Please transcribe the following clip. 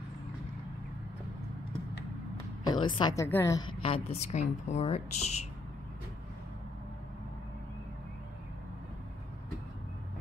It looks like they're going to add the screen porch.